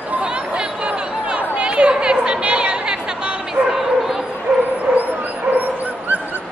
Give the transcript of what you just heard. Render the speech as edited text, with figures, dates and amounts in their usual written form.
Luokan uros 4949 valmistautuu.